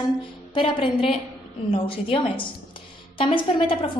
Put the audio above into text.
Per aprendre nous idiomes. També ens permet aprofundir.